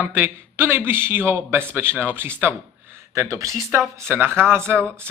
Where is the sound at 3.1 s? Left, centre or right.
Right.